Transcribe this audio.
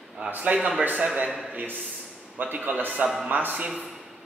Slide number 7 is what we call a submassive